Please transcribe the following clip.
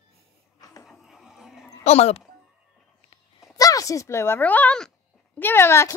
Oh my god. That is Blue, everyone. Give him a